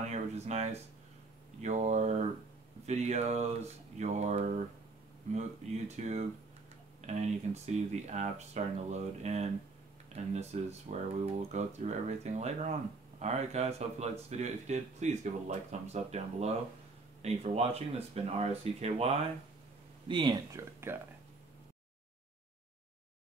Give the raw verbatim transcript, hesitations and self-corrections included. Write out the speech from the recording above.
Here, which is nice. Your videos, your YouTube, and you can see the app starting to load in, and this is where we will go through everything later on. Alright guys, hope you liked this video. If you did, please give a like, thumbs up down below. Thank you for watching. This has been R S E K Y, the Android Guy.